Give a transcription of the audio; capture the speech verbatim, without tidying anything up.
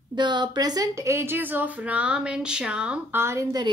The present ages of Ram and Shyam are in the